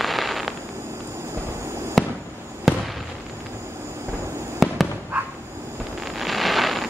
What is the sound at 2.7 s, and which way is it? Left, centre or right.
Fireworks, centre.